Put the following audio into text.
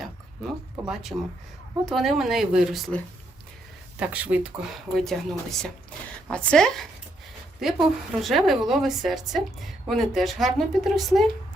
Так, ну, побачимо. От вони в мене і виросли. Так швидко витягнулися. А це, типу, рожеве волове серце. Вони теж гарно підросли.